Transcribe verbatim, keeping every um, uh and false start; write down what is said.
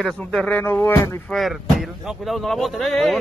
Es un terreno bueno y fértil. No, cuidado, no la botes. Eh,